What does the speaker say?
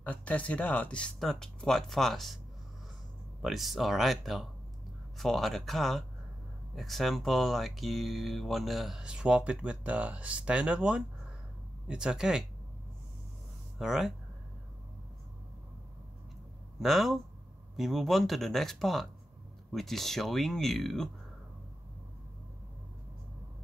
I test it out. It's not quite fast, but it's alright though for other car. Example, like you want to swap it with the standard one, it's okay. Alright, now we move on to the next part, which is showing you.